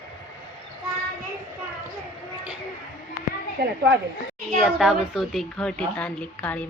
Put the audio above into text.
त्याला टॉवेल. आता बसवते घट इथं आणली काळी.